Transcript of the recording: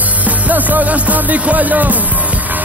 La soga está en mi cuello.